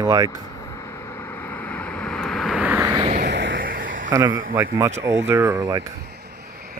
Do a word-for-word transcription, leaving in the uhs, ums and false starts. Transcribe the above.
Like kind of like much older or like.